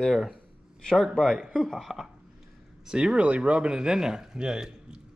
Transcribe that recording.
There. Shark bite. Hoo ha ha. So you're really rubbing it in there. Yeah.